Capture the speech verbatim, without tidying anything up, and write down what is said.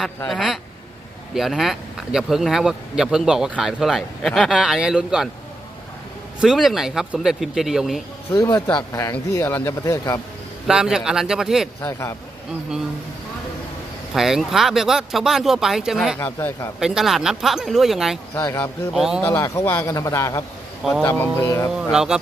ใช่ นะฮะเดี๋ยวนะฮะอย่าเพิ่งนะฮะว่าอย่าเพิ่งบอกว่าขายไปเท่าไหร่ อันนี้ให้ลุ้นก่อน ซื้อมาจากไหนครับ สมเด็จพิมพ์เจดีย์องค์นี้ ซื้อมาจากแผงที่อรัญญประเทศครับ ตามมาจากอรัญญประเทศ ใช่ครับ อือหือแผงพระแบบว่าชาวบ้านทั่วไปใช่ไหมฮะ ใช่ครับใช่ครับ เป็นตลาดนัดพระไม่รู้ยังไง ใช่ครับ คือเป็น อ๋อ ตลาดเขาวางกันธรรมดาครับประจำอำเภอครับ เราก็